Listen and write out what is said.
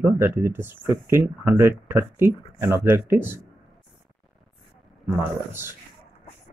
That is, it is 1530 and object is marbles.